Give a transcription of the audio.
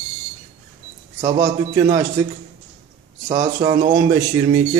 Sabah dükkanı açtık. Saat şu anda 15.22.